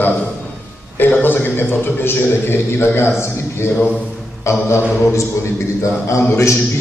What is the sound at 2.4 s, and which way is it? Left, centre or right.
A man's voice, left.